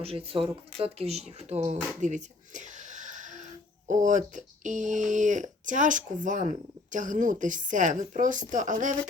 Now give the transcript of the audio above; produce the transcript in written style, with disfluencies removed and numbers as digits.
Може, 40%, хто дивиться. От, і тяжко вам тягнути все. Ви просто, але ви